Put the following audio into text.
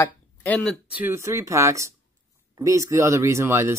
And the 2 3-packs basically are the reason why this